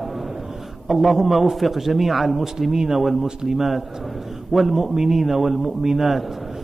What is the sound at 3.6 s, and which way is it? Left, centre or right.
A man's voice, centre.